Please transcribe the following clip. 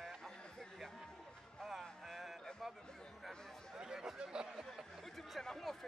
Ahoɔfɛbea a ɛma bebree hu na ne nso ɔyɛ akyi. Wotumi sɛ n'ahoɔfɛ.